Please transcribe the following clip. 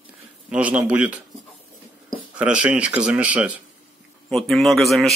Нужно будет хорошенечко замешать. Вот немного замешал.